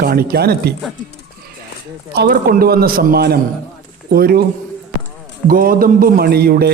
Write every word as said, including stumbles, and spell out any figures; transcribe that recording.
കാണിക്കാനെത്തി. അവർ കൊണ്ടുവന്ന സമ്മാനം ഒരു ഗോതമ്പ് മണിയുടെ.